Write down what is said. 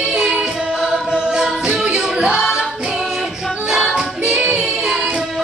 Do you love me? Love me?